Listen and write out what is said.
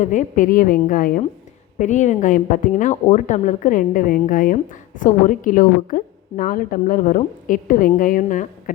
பெரிய வெங்காயம் பார்த்திங்கன்னா ஒரு டம்ளருக்கு 2 வெங்காயம். ஸோ 1 கிலோவுக்கு 4 டம்ளர் வரும். 8 வெங்காயம் நான் கட்.